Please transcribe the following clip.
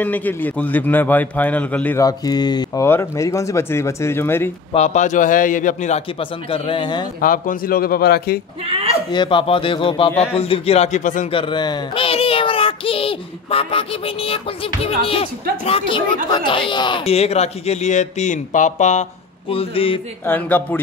लेने के लिए। कुलदीप ने भाई फाइनल कर ली राखी। और मेरी कौन सी बच रही जो मेरी। पापा जो है ये भी अपनी राखी पसंद कर रहे हैं। आप कौन सी लोगे पापा राखी? ये पापा देखो, पापा कुलदीप की राखी पसंद कर रहे हैं। मेरी है वो राखी, पापा की भी नहीं है, कुलदीप की भी नहीं है, राखी मुझको चाहिए। एक राखी के लिए तीन, पापा, कुलदीप एंड गपुड़ी।